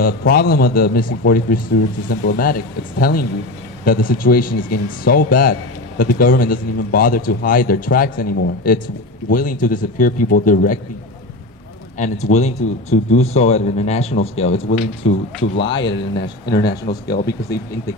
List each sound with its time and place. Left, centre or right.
0.0 s speech: left
12.0 s speech: centre
15.8 s speech: left